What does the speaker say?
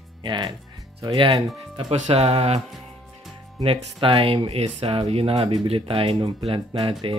Yan. So, yan. Tapos, next time is, yun na nga, bibili tayo ng plant natin.